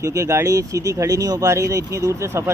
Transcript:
क्योंकि गाड़ी सीधी खड़ी नहीं हो पा रही, तो इतनी दूर से सफ़र।